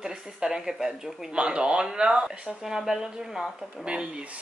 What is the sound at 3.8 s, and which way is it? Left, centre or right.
Speech, centre.